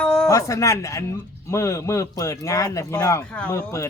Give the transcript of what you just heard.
เพราะฉะนั้นอันมื้อเปิดงานนะพี่น้อง มื้อเปิด